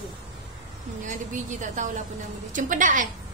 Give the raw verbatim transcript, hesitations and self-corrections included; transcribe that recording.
Hmm, yang ada biji tak tahulah apa nama dia. Cempedak eh?